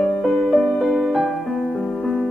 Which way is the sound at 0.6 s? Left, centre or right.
Centre.